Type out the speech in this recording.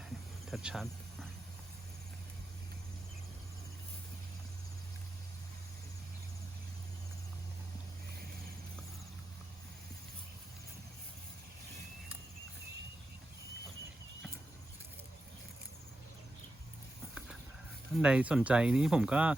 ชัดๆ ท่านใดสนใจนี้ผมก็